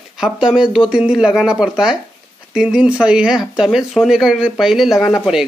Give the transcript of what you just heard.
हफ्ता में 2-3 दिन लगाना पड़ता है, 3 दिन सही है, हफ्ता में सोने का पहले लगाना पड़ेगा।